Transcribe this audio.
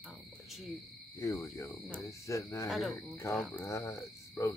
I'll watch you. Here we go, No, man. Sitting out here at Copper Heights.